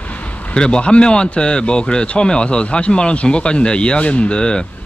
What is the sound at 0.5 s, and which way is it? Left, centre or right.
Speech, centre.